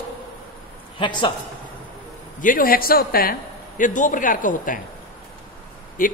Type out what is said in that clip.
Hexa, ये जो hexa होता है ये दो प्रकार का होता है। एक।